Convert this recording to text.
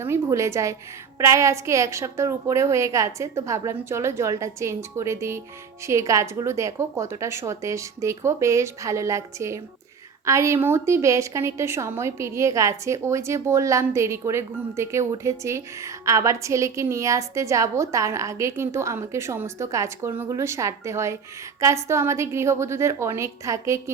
ভুলে যাই। প্রায় আজকে এক সপ্তাহের উপরে হয়ে গেছে, তো ভাবলাম চলো জলটা চেঞ্জ করে দিই। সে গাছগুলো দেখো কতটা সতেজ, দেখো বেশ ভালো লাগছে। আর এই মুহূর্তে বেশ খানিকটা সময় পেরিয়ে গেছে। ওই যে বললাম দেরি করে ঘুম থেকে উঠেছি, আবার ছেলেকে নিয়ে আসতে যাব, তার আগে কিন্তু আমাকে সমস্ত কাজকর্মগুলো সারতে হয়। কাজ তো আমাদের গৃহবধূদের অনেক থাকে।